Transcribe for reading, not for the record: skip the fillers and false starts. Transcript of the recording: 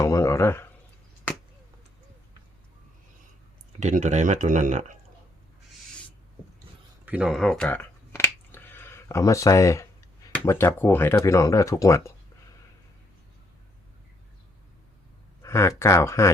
องเบิ่งเอาเด้อ เด่นตัวใดมาตัวนั้นน่ะ พี่น้องเฮากะเอามาใส่ มาจับคู่ให้เด้อพี่น้องเด้อทุกงวด 59